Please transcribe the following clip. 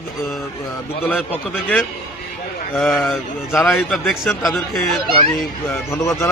বিদ্যালয়ের পক্ষ থেকে যারা এটা দেখছেন তাদেরকে আমি ধন্যবাদ জানাই।